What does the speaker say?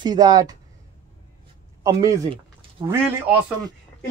See that? Amazing. Really awesome.